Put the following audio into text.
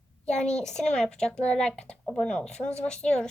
Yani sinema yapacaklar. Like atıp abone olursanız başlıyoruz.